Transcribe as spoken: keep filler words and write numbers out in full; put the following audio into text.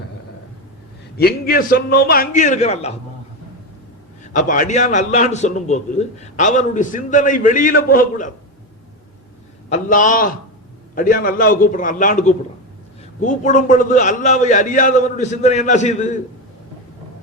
எங்கே சொன்னோமோ அங்கே இருக்கிறான் அல்லாஹ். அப்ப அடியான் அல்லாஹ்னு சொல்லும் போது அவனுடைய சிந்தனை வெளியில போகக்கூடாது. அல்லாஹ் அடியான் அல்லாஹ் கூப்பிடுறான், அல்லாஹ்னு கூப்பிடுறான். கூப்பிடும் பொழுது அல்லாஹ்வை அறியாதவனுடைய சிந்தனை என்ன செய்யுது?